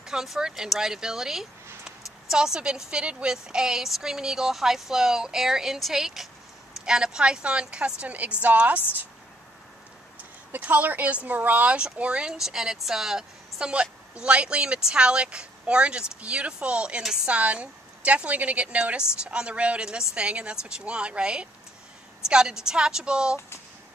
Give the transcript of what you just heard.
Comfort and rideability. It's also been fitted with a Screamin' Eagle high flow air intake and a Python custom exhaust. The color is Mirage Orange, and it's a somewhat lightly metallic orange. It's beautiful in the sun. Definitely going to get noticed on the road in this thing, and that's what you want, right? It's got a detachable